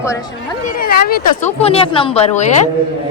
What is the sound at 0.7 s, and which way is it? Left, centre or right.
A woman's voice, left.